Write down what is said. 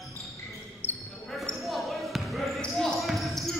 Pressure the ball, boys. Pressure the ball.